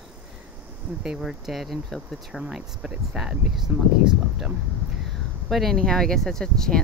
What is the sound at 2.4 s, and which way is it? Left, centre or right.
Speech, centre.